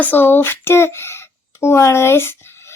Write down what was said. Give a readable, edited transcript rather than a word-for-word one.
Soft പൂവാണ് guys.